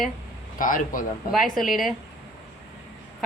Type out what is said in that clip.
Car போதான். பாய் சொல்லிடு.